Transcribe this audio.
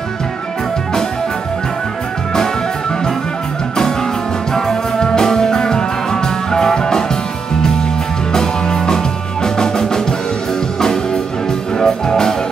(no speech)